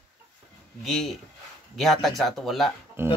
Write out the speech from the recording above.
Gihatag sa ato, wala.